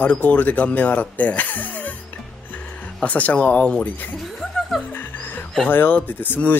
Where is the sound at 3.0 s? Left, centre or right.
Left.